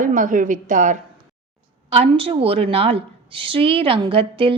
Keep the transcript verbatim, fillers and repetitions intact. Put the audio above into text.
மகிழ்வித்தார். அன்று ஒரு நாள் ஸ்ரீரங்கத்தில்.